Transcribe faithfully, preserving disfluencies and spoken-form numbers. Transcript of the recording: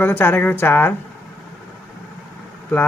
কত? চার এক চার।